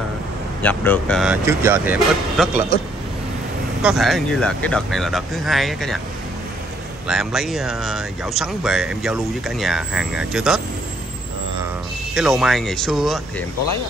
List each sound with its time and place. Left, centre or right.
0.6 s speech: centre
3.8 s speech: centre
7.1 s speech: centre
12.1 s speech: centre